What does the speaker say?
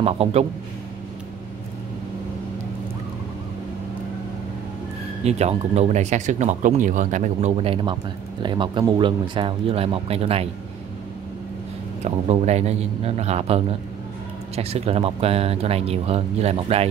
Mọc không trúng. Nếu chọn cục nu bên đây xác suất nó mọc trúng nhiều hơn, tại mấy cục nu bên đây nó mọc nè, lại mọc cái mu lưng làm sao, với lại mọc ngay chỗ này. Chọn cục nu bên đây nó hợp hơn nữa, xác suất là nó mọc chỗ này nhiều hơn, với lại mọc đây.